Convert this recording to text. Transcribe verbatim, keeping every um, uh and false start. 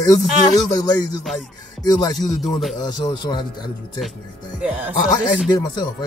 It was, it was like lady just like, it was like she was just doing the uh, show, showing how to, how to do the test and everything. Yeah. So I, I actually did it myself.